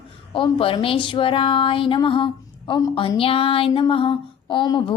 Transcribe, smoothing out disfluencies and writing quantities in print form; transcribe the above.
ઓમ પરમેશ્વરાય નમઃ. ઓમ અન્યાય નમઃ. ઓમ.